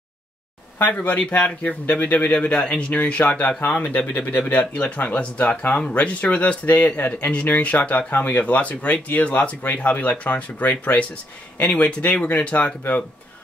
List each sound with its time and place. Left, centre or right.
0.7 s speech: left
8.1 s speech: left